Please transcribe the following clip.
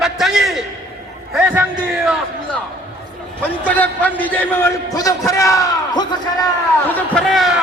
마땅히 배상되어야 합니다. 헌법재판 이재명을 구속하라! 구속하라! 구속하라!